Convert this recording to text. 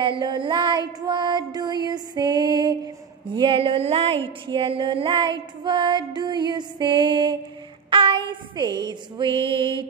Yellow light, what do you say? Yellow light, yellow light, what do you say? I says wait.